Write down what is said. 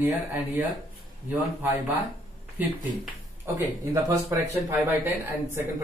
Here and here given 5 by 15. Okay, in the first fraction 5 by 10 and second.